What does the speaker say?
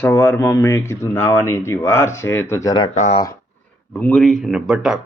સવારમાં મેં કીધું નાવાની હજી વાર છે, તો જરાક આ ડુંગળી અને બટાકું.